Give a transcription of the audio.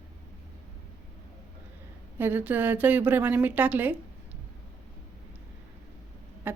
ह्याच्यात चवीप्रमाणे मीठ टाकले.